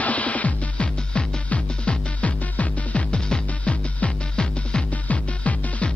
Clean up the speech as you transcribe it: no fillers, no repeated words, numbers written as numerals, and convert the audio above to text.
(no speech)